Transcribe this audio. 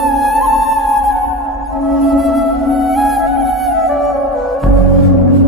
(no speech)